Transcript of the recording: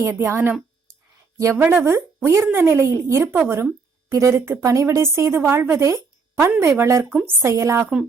தியானம். எவ்வளவு உயர்ந்த நிலையில் இருப்பவரும் பிறருக்கு பணிவிடை செய்து வாழ்வதே பண்பை வளர்க்கும் செயலாகும்.